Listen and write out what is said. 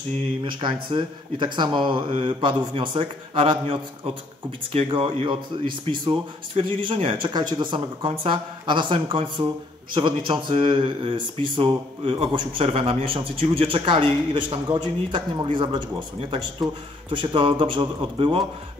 Mieszkańcy i tak samo padł wniosek, a radni od Kubickiego i z PiSu stwierdzili, że nie, czekajcie do samego końca, a na samym końcu przewodniczący z PiSu ogłosił przerwę na miesiąc i ci ludzie czekali ileś tam godzin i tak nie mogli zabrać głosu. Nie? Także tu się to dobrze odbyło.